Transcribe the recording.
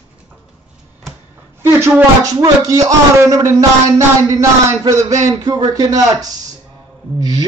Future Watch rookie auto number to 999 for the Vancouver Canucks,